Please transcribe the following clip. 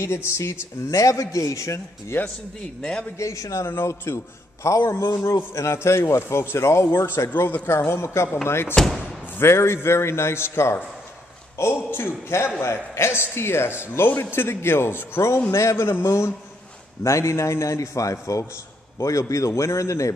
Heated seats, navigation, yes indeed, navigation on an 02, power moonroof, and I'll tell you what, folks, it all works. I drove the car home a couple nights. Very, very nice car. 02 Cadillac STS, loaded to the gills, chrome nav and a moon, $99.95, folks. Boy, you'll be the winner in the neighborhood.